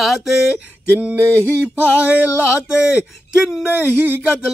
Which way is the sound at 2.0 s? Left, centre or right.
Right.